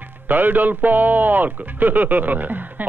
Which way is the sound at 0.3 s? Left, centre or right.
Right.